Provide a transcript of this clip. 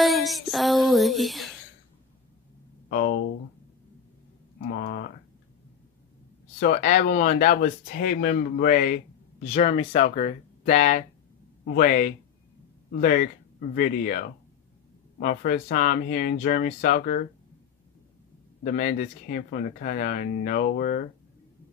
That way. Oh my. So everyone, that was Take Me Away, Jeremy Selker, That Way lyric video. My first time hearing Jeremy Selker. The man just came from the cut out of nowhere.